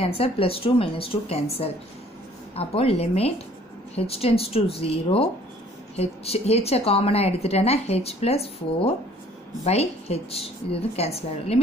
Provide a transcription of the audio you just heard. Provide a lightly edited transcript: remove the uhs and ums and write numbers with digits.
Cancel, plus 2 minus 2 cancel. அப்போ limit h tends to 0, h காமனாக எடுத்துட்டேன்னா h plus 4 by h, இது வந்து cancel ஆகிடும். லிமிட்.